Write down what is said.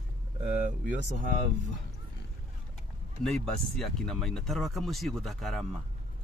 We also have neighbors cia kina Maina. Tarora kamuciĩ gũthakarama.